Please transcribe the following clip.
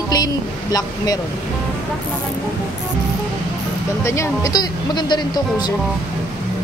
Plain black meron. Black naman yan. Ganda niyan. Ito, maganda rin to, Kuzo.